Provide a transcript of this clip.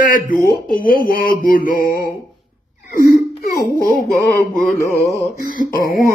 Ẹ̀dọ́ owó wọgbó lọ, owó wọgbó lọ àwọn.